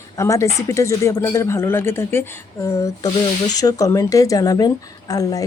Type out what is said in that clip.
আমার রেসিপিটা যদি আপনাদের ভালো লাগে থাকে তবে অবশ্যই কমেন্টে জানাবেন আর লাইক।